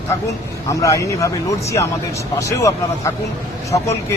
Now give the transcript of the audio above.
থাকুন, আমরা আইনিভাবে লড়ছি, আমাদের পাশেও আপনারা থাকুন। সকলকে।